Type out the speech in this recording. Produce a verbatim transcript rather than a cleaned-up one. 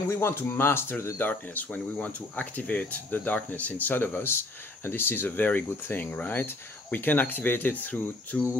We want to master the darkness, when we want to activate the darkness inside of us, and this is a very good thing, right? We can activate it through two.